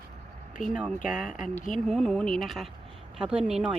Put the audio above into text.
พี่น้องจ้าอันเห็ดหูหนูนี่นะคะ ถ้าเพิ่นน้อย